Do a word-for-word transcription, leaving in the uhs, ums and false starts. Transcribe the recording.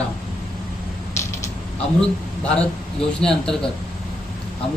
अमृत भारत योजनेअंतर्गत.